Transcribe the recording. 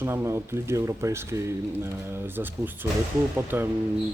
Zaczynamy od Ligi Europejskiej, zespół z Zurychu, potem